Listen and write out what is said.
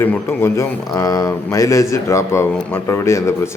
மட்டும் கொஞ்சம் mileage drop ஆகும். மற்றபடி எந்த பிரச்சனையும்.